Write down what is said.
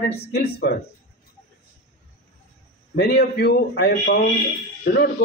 Skills for us. Many of you, I have found, do not go.